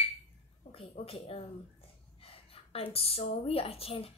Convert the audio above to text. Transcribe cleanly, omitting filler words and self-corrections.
Okay, I'm sorry I can't